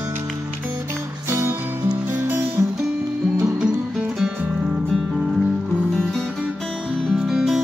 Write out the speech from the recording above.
(no speech)